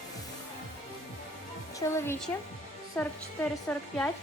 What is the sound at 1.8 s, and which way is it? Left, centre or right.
A woman's voice, centre.